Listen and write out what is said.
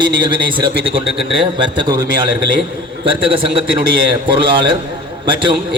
நிகழ்வினை சிறப்பித்துக் கொண்டிருக்கின்ற வர்த்தக உரிமையாளர்களே, வர்த்தக சங்கத்தினுடைய பொருளாளர் மற்றும்.